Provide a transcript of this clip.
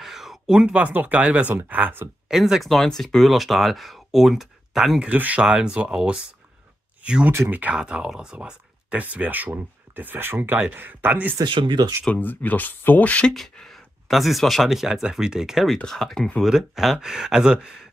Und was noch geil wäre, so ein N96 Böhler Stahl und dann Griffschalen so aus Jute Micarta oder sowas. Das wäre schon geil. Dann ist das schon wieder so schick, dass ich es wahrscheinlich als Everyday Carry tragen würde. Ja, also.